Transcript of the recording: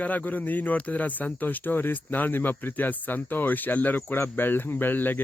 ಗುರು, ನೀವು ನೋಡ್ತಿದ್ರ ಸಂತೋಷ್ ಸ್ಟೋರೀಸ್. ನಾನು ನಿಮ್ಮ ಪ್ರೀತಿಯ ಸಂತೋಷ್. ಎಲ್ಲರೂ ಕೂಡ ಬೆಳ್ಳಂಗ್ ಬೆಳ್ಳಗೆ.